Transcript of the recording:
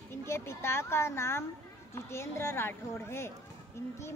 इनके पिता का नाम जितेंद्र राठौड़ है। इनकी।